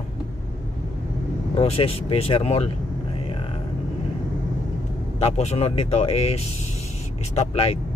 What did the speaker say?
Roses Fisher Mall. Ayan. Tapos sunod nito is stoplight.